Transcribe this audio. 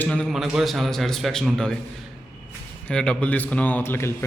చేసినందుకు మనకు కూడా చాలా సాటిస్ఫాక్షన్ ఉంటుంది. ఏదో డబ్బులు తీసుకున్నాం, అవతలకి వెళ్ళిపోయాం.